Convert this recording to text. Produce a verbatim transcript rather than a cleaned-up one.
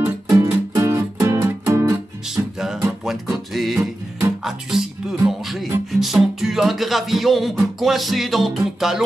Soudain, un point de côté, as-tu si peu mangé? Sens-tu un gravillon coincé dans ton talon?